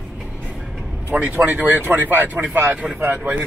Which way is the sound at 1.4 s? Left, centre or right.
Right.